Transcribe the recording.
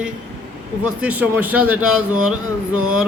উপস্থিত সমস্যা যেটা জ্বর।